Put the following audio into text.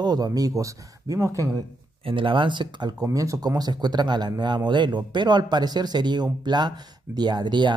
Todo, amigos. Vimos que en el avance al comienzo cómo se secuestran a la nueva modelo, pero al parecer sería un plan de Adrián.